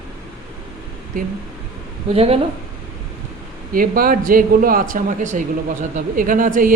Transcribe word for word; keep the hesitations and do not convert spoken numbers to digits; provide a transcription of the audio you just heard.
তিন। বোঝা গেল? এবার যেগুলো আছে আমাকে সেইগুলো বসাতে হবে। এখানে আছে।